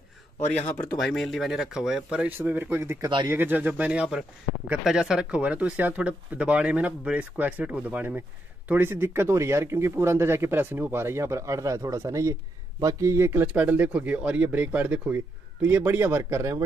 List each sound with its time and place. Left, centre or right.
0.9 s speech: centre
2.3 s speech: right